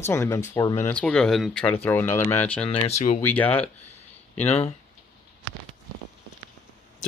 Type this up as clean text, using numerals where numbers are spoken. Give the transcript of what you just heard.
It's only been 4 minutes. We'll go ahead and try to throw another match in there, see what we got. You know?